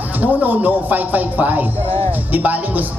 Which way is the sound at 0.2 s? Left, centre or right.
Right.